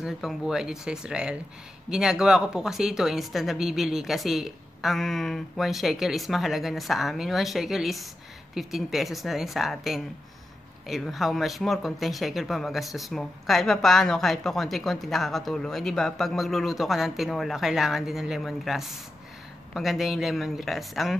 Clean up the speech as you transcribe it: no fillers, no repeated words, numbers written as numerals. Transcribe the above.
Pang buhay dito sa Israel. Ginagawa ko po kasi ito, instant na bibili kasi ang 1 shekel is mahalaga na sa amin. 1 shekel is 15 pesos na rin sa atin. Eh, how much more kung 10 shekel pa magastos mo. Kahit pa paano, kahit pa konti-konti nakakatulong. Eh, di ba, pag magluluto ka ng tinola, kailangan din ng lemongrass. Maganda yung lemongrass. Ang